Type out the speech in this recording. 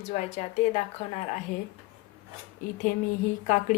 शिजवायच्या ते दाखवणार आहे. इथे मी ही काकडी.